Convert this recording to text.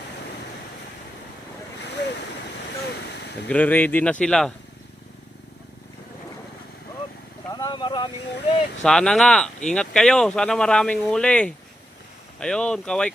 Nagre-ready na sila. Sana maraming huli. Sana nga, ingat kayo. Sana maraming huli. Ayun, kaway.